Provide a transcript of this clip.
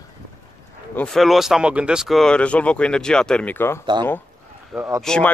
În felul ăsta mă gândesc că rezolvă cu energia termică, Da. Nu? Și mai